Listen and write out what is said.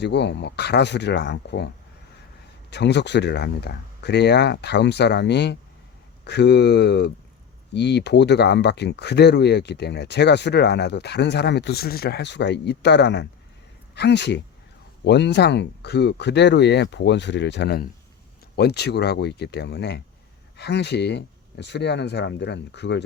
가지고 뭐 갈아 수리를 않고 정석 수리를 합니다. 그래야 다음 사람이 이 보드가 안 바뀐 그대로였기 때문에 제가 수리를 안 해도 다른 사람이 또 수리를 할 수가 있다라는 항시 원상 그대로의 복원 수리를 저는 원칙으로 하고 있기 때문에 항시 수리하는 사람들은 그걸.